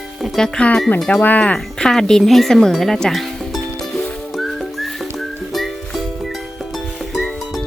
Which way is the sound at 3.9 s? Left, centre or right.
Centre.